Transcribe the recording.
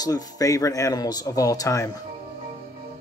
Absolute favorite animals of all time.